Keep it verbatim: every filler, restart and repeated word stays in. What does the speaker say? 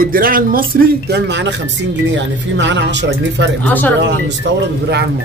الدراع المصري تعمل معانا خمسين جنيه، يعني في معانا عشرة جنيه فرق بين الدراع المستورد والدراع المصري.